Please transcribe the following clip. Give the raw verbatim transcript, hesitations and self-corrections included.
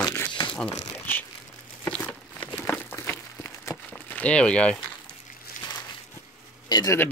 Son of a bitch. There we go. Into the